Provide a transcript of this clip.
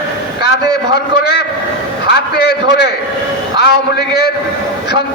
কাঁধে ভর করে হাতে ধরে আওয়ামী লীগের।